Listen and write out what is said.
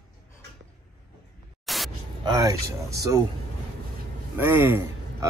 All right, y'all. So, man, I